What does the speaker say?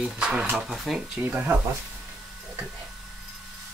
Is going to help, I think. Jeannie going to help us. Look at that.